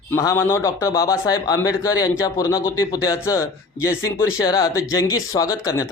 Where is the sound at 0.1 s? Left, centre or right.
Centre.